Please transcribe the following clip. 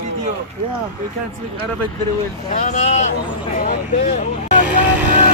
Video. Yeah. We can speak Arabic very well.